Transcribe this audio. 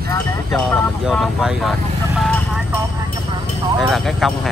Cứ cho là mình vô mình quay rồi. Đây là cái công.